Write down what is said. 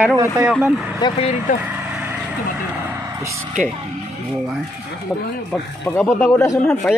Ano tayo man? Tayo pa dito. Iske. Pag-abot na ko da sunahan.